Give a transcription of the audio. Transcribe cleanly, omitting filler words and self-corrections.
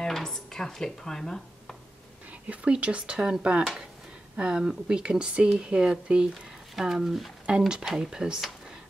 Mary's Catholic Primer. If we just turn back, we can see here the end papers.